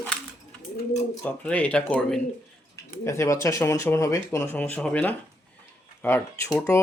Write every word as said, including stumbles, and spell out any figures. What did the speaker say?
তো আপনারা এটা করবেন, এতে বাচ্চা সমান সমান হবে, কোনো সমস্যা হবে না। আর ছোট।